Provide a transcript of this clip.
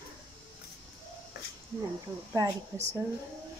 हाम्रो बारीको छ।